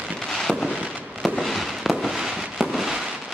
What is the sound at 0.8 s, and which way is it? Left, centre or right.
Fireworks, right.